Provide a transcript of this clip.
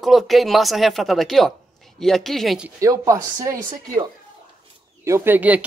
Coloquei massa refratada aqui, ó. E aqui, gente, eu passei isso aqui, ó. Eu peguei aqui.